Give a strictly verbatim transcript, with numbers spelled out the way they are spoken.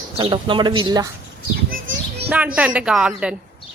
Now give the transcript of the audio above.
കണ്ടോ നമ്മുടെ വില്ല. ഇതാണ് കേട്ടോ എന്റെ ഗാർഡൻ.